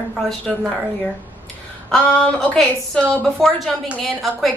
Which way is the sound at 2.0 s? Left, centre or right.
Centre.